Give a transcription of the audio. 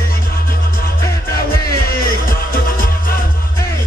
And away. Hey.